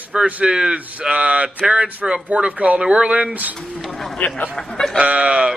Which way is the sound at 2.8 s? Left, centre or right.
Right.